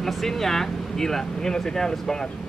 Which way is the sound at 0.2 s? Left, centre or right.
Centre.